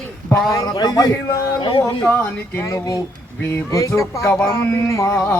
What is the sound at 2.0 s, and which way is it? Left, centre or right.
Speech, left.